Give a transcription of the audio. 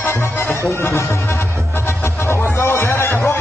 ¿Cómo estamos allá en Acapulco?